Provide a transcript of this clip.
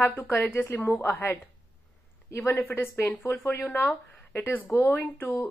Have to courageously move ahead. Even if it is painful for you now, it is going to